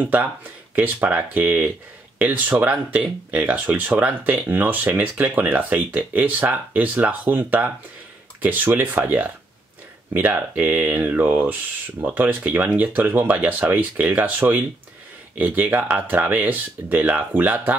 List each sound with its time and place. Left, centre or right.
0.0 s speech: right